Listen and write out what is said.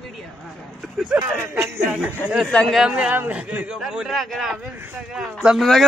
संगम में हम।